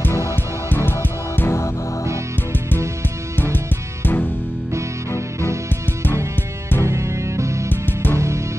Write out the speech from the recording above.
(no speech)